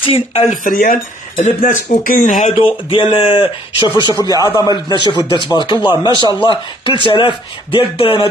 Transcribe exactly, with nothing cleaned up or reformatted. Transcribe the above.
ستين ألف ريال البنات. وكاين هادو ديال، شوفوا شوفوا العظمة البنات، شوفوا الدار تبارك الله ما شاء الله، ثلاثة آلاف ديال الدرهم.